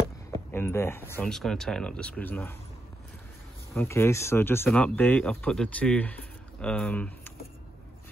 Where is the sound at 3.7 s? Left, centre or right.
Centre.